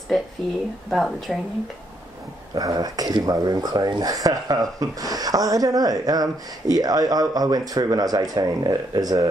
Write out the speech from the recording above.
Bit for you about the training? Keeping my room clean. I don't know. Yeah, I went through when I was 18 as a